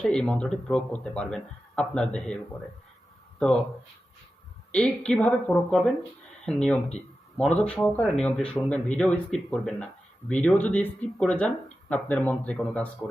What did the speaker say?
এই মন্ত্রটি প্রয়োগ করতে পারবেন আপনার দেহের উপরে। তো এই কিভাবে প্রয়োগ করবেন নিয়মটি মনোযোগ সহকারে নিয়মটি শুনবেন, ভিডিও স্কিপ করবেন না। ভিডিও যদি স্কিপ করে যান আপনার মন্ত্রে কোনো কাজ করবে।